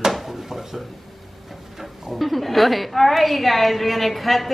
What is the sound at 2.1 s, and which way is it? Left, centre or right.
A woman's voice, centre.